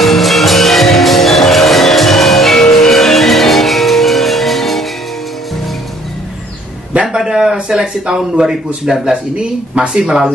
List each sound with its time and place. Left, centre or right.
0.0 s music: centre
7.1 s speech: centre